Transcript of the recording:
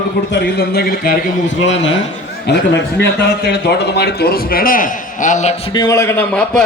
ಕೊಡ್ತಾರೆ, ಇಲ್ಲ ಅಂದಾಗ ಇಲ್ಲಿ ಕಾರ್ಯಕ್ರಮ ಮುಗಿಸ್ಕೊಳ್ಳೋಣ. ಅದಕ್ಕೆ ಲಕ್ಷ್ಮಿ ಅಂತಾರ ಅಂತೇಳಿ ದೊಡ್ಡದು ಮಾಡಿ ತೋರಿಸ್ಬೇಡ. ಆ ಲಕ್ಷ್ಮಿ ಒಳಗ ನಮ್ಮ ಅಪ್ಪ.